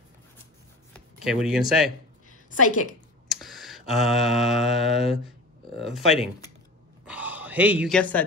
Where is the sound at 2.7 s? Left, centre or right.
Left.